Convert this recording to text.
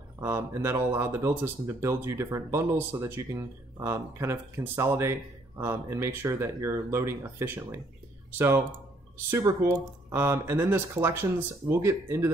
And that'll allow the build system to build you different bundles so that you can kind of consolidate and make sure that you're loading efficiently. So super cool. And then this collections, we'll get into